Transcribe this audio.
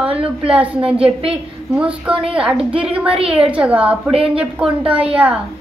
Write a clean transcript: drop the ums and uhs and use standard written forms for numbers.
నొప్పులేస్తుందని చెప్పి మూసుకొని అటు తిరిగి మరీ ఏడ్చగా అప్పుడు ఏం చెప్పుకుంటావు అయ్యా?